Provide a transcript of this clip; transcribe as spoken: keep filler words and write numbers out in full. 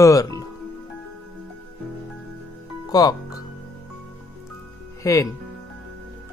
Girl, cock, hen.